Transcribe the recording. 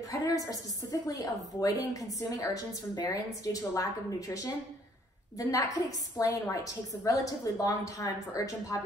Predators are specifically avoiding consuming urchins from barrens due to a lack of nutrition, then that could explain why it takes a relatively long time for urchin